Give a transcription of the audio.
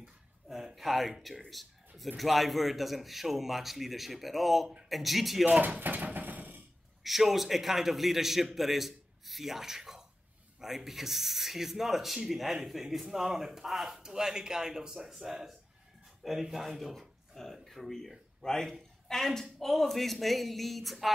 characters. The driver doesn't show much leadership at all, and GTO shows a kind of leadership that is theatrical, right? Because he's not achieving anything. He's not on a path to any kind of success, any kind of career, right? And all of these main leads are